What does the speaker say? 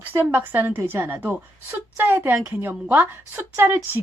곱셈 박사는 되지 않아도 숫자에 대한 개념과 숫자를